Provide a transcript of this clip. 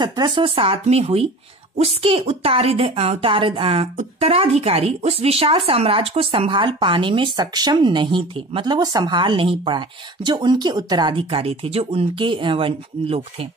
1707 में हुई। उसके उत्तराधिकारी उस विशाल साम्राज्य को संभाल पाने में सक्षम नहीं थे, मतलब वो संभाल नहीं पाए जो उनके उत्तराधिकारी थे, जो उनके लोग थे।